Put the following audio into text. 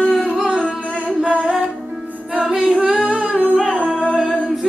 Tell me who.